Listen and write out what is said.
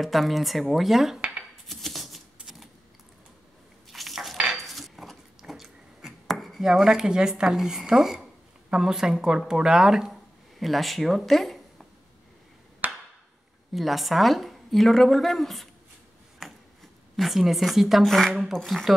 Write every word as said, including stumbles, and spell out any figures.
También cebolla. Y ahora que ya está listo, vamos a incorporar el achiote y la sal y lo revolvemos. Y si necesitan poner un poquito